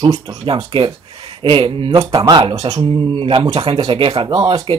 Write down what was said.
Sustos, jumpscares. No está mal, o sea, mucha gente se queja, no, es que